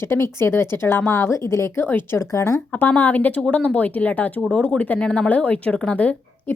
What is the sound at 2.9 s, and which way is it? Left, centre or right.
Speech, left.